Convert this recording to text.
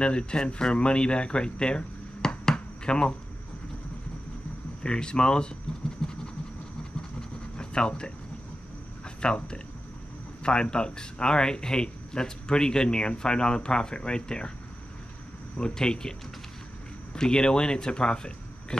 Another 10 for money back right there. Come on. Very smalls. I felt it. I felt it. $5. All right. Hey, that's pretty good, man. $5 profit right there. We'll take it. If we get a win, it's a profit. Because